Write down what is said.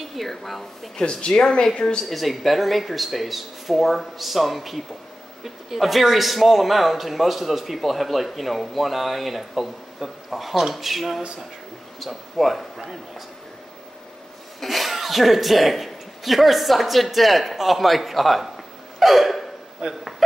Here while thinking. Because GR Makers is a better makerspace for some people. A very small amount, and most of those people have, like, you know, one eye and a hunch. No, that's not true. So, what? Brian likes it here. You're a dick. You're such a dick. Oh my god.